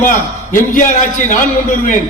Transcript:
எம்ஜிஆர் ஆட்சியை நான் கொண்டு வருவேன்.